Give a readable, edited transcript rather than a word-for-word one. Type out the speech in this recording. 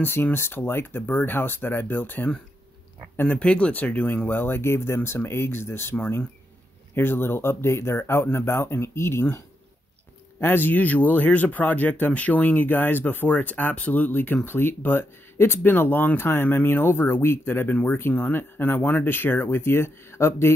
Seems to like the birdhouse that I built him. And the piglets are doing well. I gave them some eggs this morning. Here's a little update. They're out and about and eating. As usual, here's a project I'm showing you guys before it's absolutely complete, but it's been a long time. I mean, over a week that I've been working on it, and I wanted to share it with you. Update.